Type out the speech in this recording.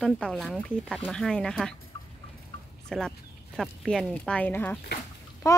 ต้นเต่าหลังที่ตัดมาให้นะคะ สลับสับเปลี่ยนไปนะคะ พ่อ